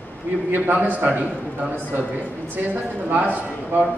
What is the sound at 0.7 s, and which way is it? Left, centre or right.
A man's voice, right.